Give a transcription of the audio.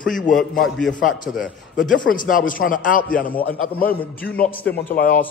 Pre-work might be a factor there. The difference now is trying to out the animal, and at the moment, do not stim until I ask.